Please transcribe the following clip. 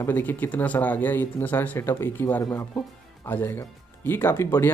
पे देखिए कितना सारा आ गया, इतने सारे सेटअप एक ही बार में आपको आ जाएगा। ये काफ़ी बढ़िया।